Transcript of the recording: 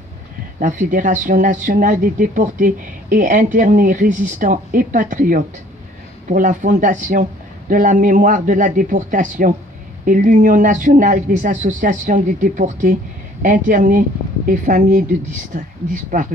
La Fédération nationale des déportés et internés résistants et patriotes, pour la Fondation de la mémoire de la déportation et l'Union nationale des associations des déportés, internés et familles de disparus.